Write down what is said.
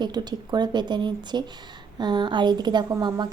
একটু ঠিক করে পেতে নিচ্ছি। আর এদিকে দেখো মাম্মা।